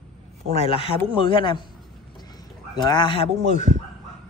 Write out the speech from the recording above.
Con này là 240 hả anh em, GA 240.